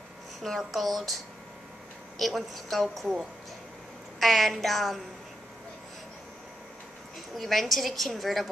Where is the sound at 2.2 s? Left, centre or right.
Centre.